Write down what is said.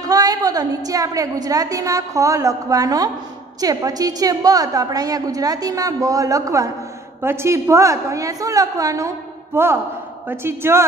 ખ આપ્યો તો નીચે આપણે ગુજરાતીમાં ખ લખવાનો છે. પછી છે બ, તો આપણે અહીંયા ગુજરાતીમાં બ લખવાનું. પછી ભ, તો અહીંયા શું લખવાનું? ભ. પછી જ.